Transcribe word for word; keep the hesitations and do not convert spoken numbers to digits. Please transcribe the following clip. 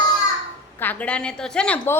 કાગડાને તો છે ને બહુ.